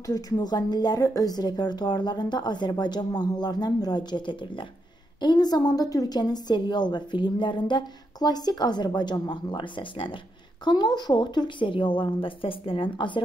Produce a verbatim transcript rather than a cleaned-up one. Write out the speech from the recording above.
Türk müğənniləri öz repertuarlarında Azərbaycan mahnılarına müraciət edirlər. Eyni zamanda Türkiyənin serial və filmlərində klassik Azərbaycan mahnıları səslənir. Kanal Show türk seriallarında səslənən Azərbaycan.